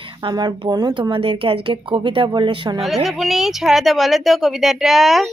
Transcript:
আমার বোনও তোমাদেরকে আজকে কবিতা বলে শোনাবে। বলো তো বুনি, ছড়াটা বলো তো কবিতাটা।